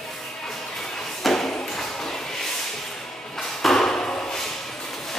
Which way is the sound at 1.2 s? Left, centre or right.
Centre.